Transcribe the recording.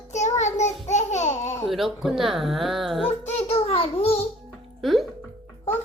화낼 때 해. 그렇구나. 혹시도 하니? 응?